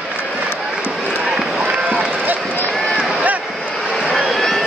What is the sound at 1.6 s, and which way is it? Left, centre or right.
Run, centre.